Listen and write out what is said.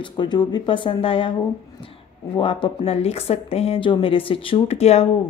उसको जो भी पसंद आया हो वो आप अपना लिख सकते हैं, जो मेरे से छूट गया हो।